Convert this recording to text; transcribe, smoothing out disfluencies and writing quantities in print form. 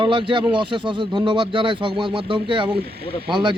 লাগছে এবং অশেষ অশেষ ধন্যবাদ জানাই সংবাদ মাধ্যমকে এবং মালদা।